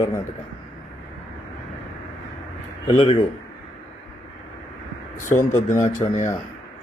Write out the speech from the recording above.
ಕರ್ನಾಟಕ. ಎಲ್ಲರಿಗೂ ಸ್ವತಂತ್ರ ದಿನಾಚರಣೆಯ.